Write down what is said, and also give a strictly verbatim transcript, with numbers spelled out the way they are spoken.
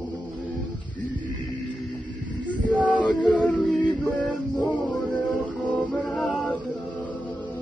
Zagrli me more oko vrata.